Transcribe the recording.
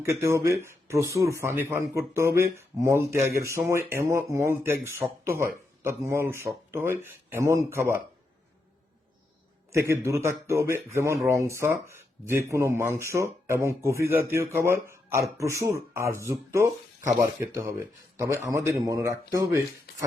খেতে হবে, প্রচুর পানি পান করতে হবে। মল ত্যাগের সময় এমন মল ত্যাগ শক্ত হয়, অর্থাৎ মল শক্ত হয় এমন খাবার থেকে দূরে থাকতে হবে, যেমন রংসা, যে কোনো মাংস এবং কফি জাতীয় খাবার, আর প্রচুর আঁশযুক্ত খাবার খেতে হবে। তবে আমাদের মনে রাখতে হবে।